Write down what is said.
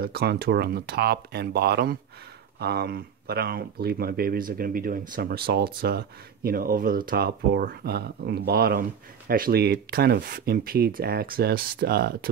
Contour on the top and bottom. But I don't believe my babies are going to be doing somersaults, you know, over the top or on the bottom. Actually, it kind of impedes access to